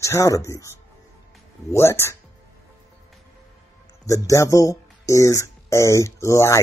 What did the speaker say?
Child abuse. What? The devil is a liar.